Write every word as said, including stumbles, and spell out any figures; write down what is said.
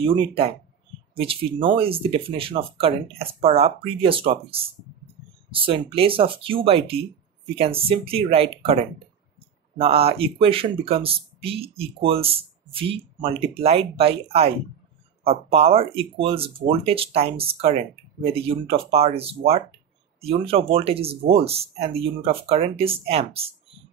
Unit time, which we know is the definition of current as per our previous topics. So in place of Q by T, we can simply write current. Now our equation becomes P equals V multiplied by I, or power equals voltage times current, where the unit of power is watt, the unit of voltage is volts, and the unit of current is amps.